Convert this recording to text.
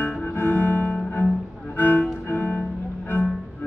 (no speech)